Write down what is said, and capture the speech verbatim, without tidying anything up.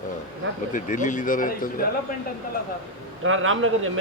ಮತ್ತೆ ಡೆಲ್ಲಿಲಿದ್ದಾರೆ ಅಂತಂದ್ರೆ? ಡೆವಲಪ್ಮೆಂಟ್ ಅಂತಲ್ಲ ಸರ್. ರಾಮನಗರದ.